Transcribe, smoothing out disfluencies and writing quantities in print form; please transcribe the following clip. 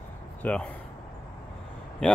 So, yeah.